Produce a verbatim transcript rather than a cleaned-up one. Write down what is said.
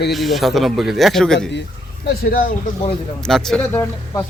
KG. সাতানব্বই KG, একশো KG. না, সেটা ওটা বলে দিলাম। আচ্ছা। এটা ধরেন পাঁচ।